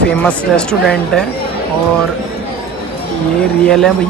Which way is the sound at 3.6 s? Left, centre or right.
Centre.